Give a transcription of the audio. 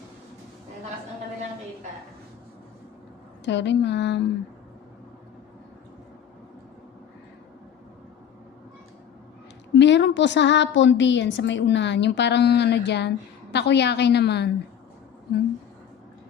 Malakas ang kanilang kita. Sorry, ma'am. Meron po sa hapon diyan sa may unahan. Yung parang ano dyan, takoyaki naman. Hmm.